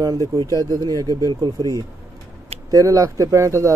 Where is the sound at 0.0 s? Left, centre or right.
Right.